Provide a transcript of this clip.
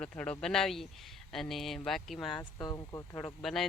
થોડો બનાવીએ અને બાકીમાં આજ તો હું કહું થોડોક બનાવી.